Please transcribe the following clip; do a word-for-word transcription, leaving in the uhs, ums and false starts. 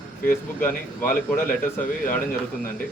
Facebook కానీ వాళ్ళకి కూడా లెటర్స్ అవి రావడం జరుగుతుందండి.